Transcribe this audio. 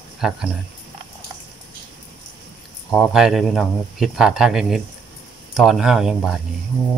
คักขนาด ขออภัยเด้อพี่น้อง ผิดพลาดทางเทคนิค ตอนห้าวยังบาดนี้ โอ